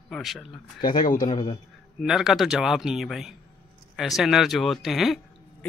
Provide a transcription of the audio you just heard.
माशाल्लाह। कैसा कबूतर है फैज़ान? नर का तो जवाब नहीं है भाई, ऐसे नर जो होते हैं।